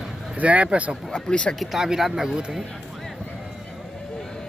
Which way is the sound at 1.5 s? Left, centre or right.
Centre.